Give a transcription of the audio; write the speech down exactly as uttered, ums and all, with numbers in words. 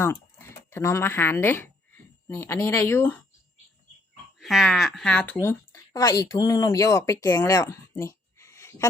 ถนอมอาหารเด้ นี่ อันนี้ได้อยู่ ห้าห้าถุงเพราะว่าอีกถุงหนึ่งน้องเบียร์ออกไปแกงแล้ว นี่